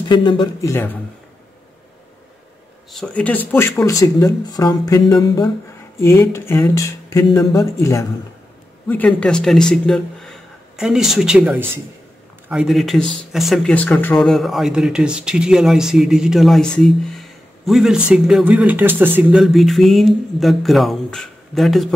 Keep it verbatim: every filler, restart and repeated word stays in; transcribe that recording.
Pin number eleven. So it is push-pull signal from pin number eight and pin number eleven. We can test any signal, any switching I C, either it is S M P S controller, either it is T T L I C, digital I C. We will signal, we will test the signal between the ground, that is